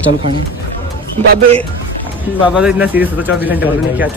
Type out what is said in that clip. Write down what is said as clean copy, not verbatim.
चलो खाने। बाबे बाबा तो इतना सीरियस होता 24 घंटे, पता नहीं क्या।